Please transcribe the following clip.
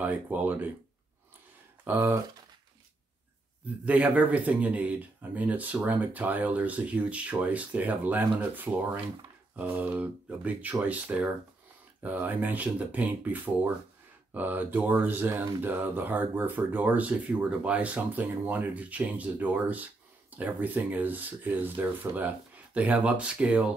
High quality. They have everything you need. I mean, it's ceramic tile. There's a huge choice. They have laminate flooring, a big choice there. I mentioned the paint before. Doors and the hardware for doors. If you were to buy something and wanted to change the doors, everything is there for that. They have upscale.